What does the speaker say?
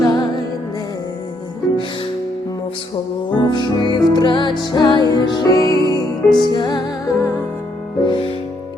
Мов схоловши, втрачає життя.